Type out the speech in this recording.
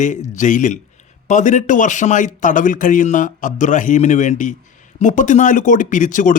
ജയിലിൽ 18 വർഷമായി തടവിൽ കഴിയുന്ന അബ്ദുറഹീമിന് വേണ്ടി 34 കോടി പിരിച്ചു.